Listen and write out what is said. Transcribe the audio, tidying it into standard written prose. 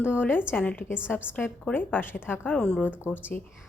হলে চ্যানেলটিকে সাবস্ক্রাইব করে পাশে থাকার অনুরোধ করছি।